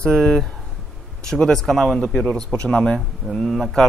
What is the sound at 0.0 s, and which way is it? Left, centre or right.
Speech, centre.